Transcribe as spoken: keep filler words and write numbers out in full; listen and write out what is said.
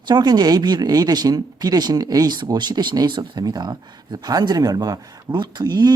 정확히 이제 A, B, A 대신 B 대신 A 쓰고 C 대신 A 써도 됩니다. 그래서 반지름이 얼마가 루트 이.